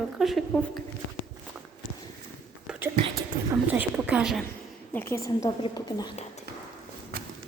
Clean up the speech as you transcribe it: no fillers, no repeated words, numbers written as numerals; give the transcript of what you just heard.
Koszykówkę. Poczekajcie, to wam coś pokażę. Jak jestem dobry po grach taty.